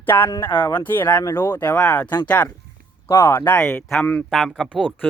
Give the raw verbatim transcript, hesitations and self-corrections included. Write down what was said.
จันทร์เอ่อวันที่อะไรไม่รู้ แต่ว่าช่างชาติ ก็ได้ทำตามคำพูดคือ